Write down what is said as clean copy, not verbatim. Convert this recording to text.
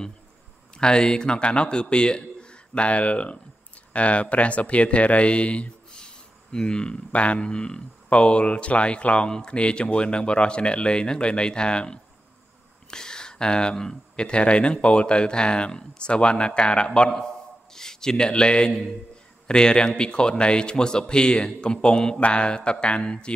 ហើយក្នុងកាលនោះគឺពាក្យដែលព្រះសុភាធេរីបានពោលឆ្លើយខ្លងគ្នាជាមួយនឹងបរិសជាអ្នកលេងហ្នឹងដោយន័យថាអឺព្រះថេរីហ្នឹងពោលទៅថាសវណ្ណការបុត្រជាអ្នកលេងរារាំងភិក្ខុនីឈ្មោះសុភាកំពុងដើរទៅកាន់ជី។